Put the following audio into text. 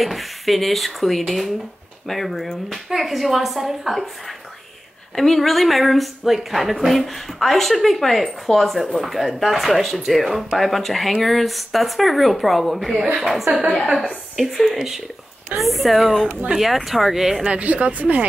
Finish cleaning my room. Right, because you want to set it up. Exactly. I mean, really, my room's like kind of clean. I should make my closet look good. That's what I should do. Buy a bunch of hangers. That's my real problem here in my closet. Yes. It's an issue. So we at Target and I just got some hangers.